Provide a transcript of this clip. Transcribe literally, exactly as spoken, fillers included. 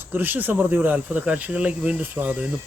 കൃഷി സമൃദ്ധിയുടെ അത്ഭുത കാഴ്ചകളിലേക്ക് വീണ്ടും സ്വാഗതം. ഇന്ന്.